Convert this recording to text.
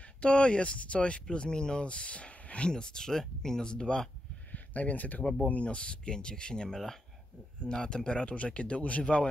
To jest coś plus minus, minus 3, minus 2. Najwięcej to chyba było minus 5, jak się nie mylę. Na temperaturze, kiedy używałem.